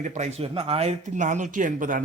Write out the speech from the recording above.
ഇതിന്റെ പ്രൈസ് വരുന്നത് 1480 ആണ്.